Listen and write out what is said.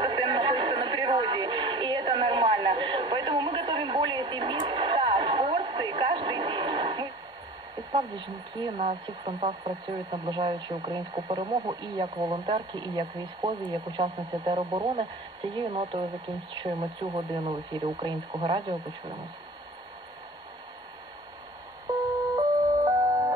Постоянно находится на природе, и это нормально. Поэтому мы готовим более 700 порций каждый день. І справді жінки на всіх фронтах працюють, наближаючи українську перемогу, і як волонтерки, і як військові, і як учасниці тероборони. Цією нотою закінчуємо цю годину в ефірі Українського радіо. Почуємось.